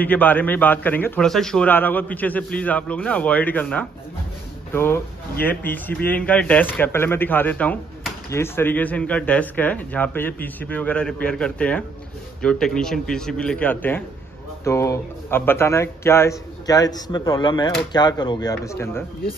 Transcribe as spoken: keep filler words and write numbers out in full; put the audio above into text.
के बारे में ही बात करेंगे। थोड़ा सा शोर आ रहा होगा पीछे से, प्लीज़ आप लोग ना अवॉइड करना। तो ये P C B इनका डेस्क है, पहले मैं दिखा देता हूँ। ये इस तरीके से इनका डेस्क है जहाँ पे ये P C B वगैरह रिपेयर करते हैं, जो technician P C B लेके आते हैं। तो अब बताना है क्या इस, क्या इसमें प्रॉब्लम है और क्या करोगे आप इसके अंदर। ये।